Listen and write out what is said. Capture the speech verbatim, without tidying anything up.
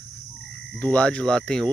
Do lado de lá tem outro.